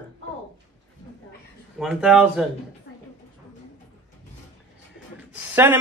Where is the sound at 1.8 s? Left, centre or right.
Centre.